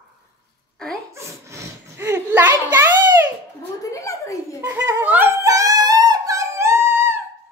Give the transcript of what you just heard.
Light गई। भूतनी लग रही है।